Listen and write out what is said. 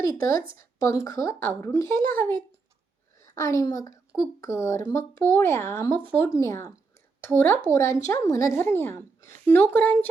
करीतच पंख आवरून घ्यायला हवेत. आणि मग कुकर, मग पोळ्या, मग फोडण्या, थोरा पोरांच्या मनधरण्या, नोकरांच्या.